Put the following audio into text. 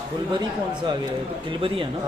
गुलबरी कौन सा आ गया है? किलबरी है ना?